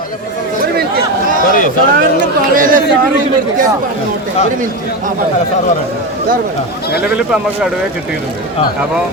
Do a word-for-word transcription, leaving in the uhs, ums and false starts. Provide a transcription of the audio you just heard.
നിലവിലിപ്പോൾ നമുക്ക് കടുവയെ കിട്ടിയിട്ടുണ്ട്. അപ്പോൾ.